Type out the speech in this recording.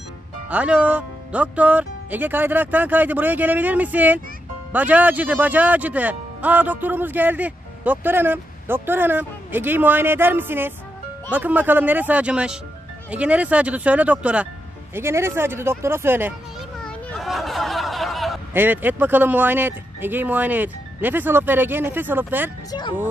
Alo doktor, Ege kaydıraktan kaydı, buraya gelebilir misin? Bacağı acıdı, bacağı acıdı. Aa, doktorumuz geldi. Doktor hanım, doktor hanım, Ege'yi muayene eder misiniz? Bakın bakalım neresi acımış. Ege neresi acıdı söyle doktora. Ege neresi acıdı doktora söyle. Evet, et bakalım, muayene et. Ege'yi muayene et. Nefes alıp ver Ege, nefes alıp ver.